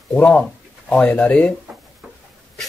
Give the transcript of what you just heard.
Quran ayələri.